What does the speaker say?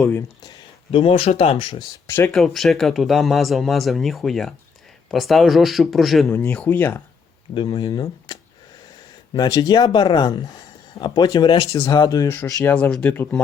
Думав, що там щось. Пшикав, пшикав, туди мазав, мазав, ніхуя. Поставив жорстчу пружину, ніхуя. Думаю, ну. Значить, я баран. А потім врешті згадую, що ж я завжди тут.